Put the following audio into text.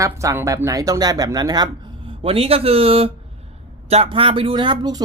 ครับสั่งแบบไหนต้องได้แบบนั้นนะครับ วันนี้ก็คือ จะพาไปดูนะครับลูก